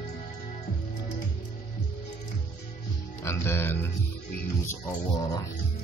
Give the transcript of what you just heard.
And then we use our